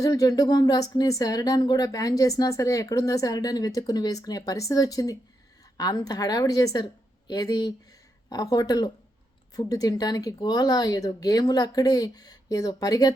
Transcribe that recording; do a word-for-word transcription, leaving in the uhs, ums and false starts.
రోజులు జండు బామ్ రాసుకునే శారడాన్ని కూడా బ్యాన్ చేసినా సరే ఎక్కడుందో శారడాన్ని వెతుక్కుని వేసుకునే పరిస్థితి వచ్చింది. అంత హడావిడి చేశారు. ఏది ఆ హోటల్లో ఫుడ్ తినటానికి గోల, ఏదో గేములు అక్కడే, ఏదో పరిగె.